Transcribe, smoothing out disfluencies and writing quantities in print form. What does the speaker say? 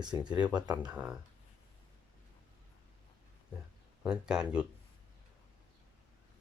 สิ่งที่เรียกว่าตัณหา เพราะฉะนั้นการหยุด